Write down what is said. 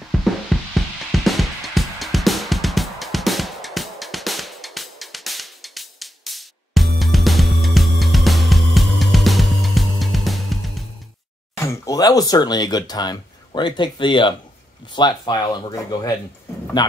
Well, that was certainly a good time. We're going to take the flat file and we're going to go ahead and knock